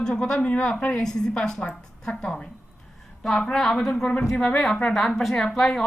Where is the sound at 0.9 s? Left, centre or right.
Centre.